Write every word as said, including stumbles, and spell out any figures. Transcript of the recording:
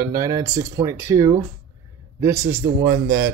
nine nine six point two. This is the one that